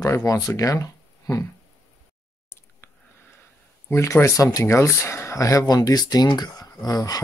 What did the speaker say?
Drive once again. We'll try something else. I have on this thing a